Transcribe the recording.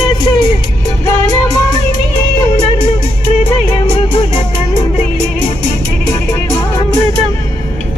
ഗാനമായി നീ ഉണർന്നു ഹൃദയമൃദുല തന്ത്രിയേറ്റി ദേവാമൃതം.